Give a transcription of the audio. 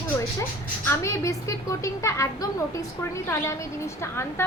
রয়েছে। আমি এই বিস্কিট কোটিংটা একদম নোটিস করিনি, তাহলে আমি এই জিনিসটা আনতাম।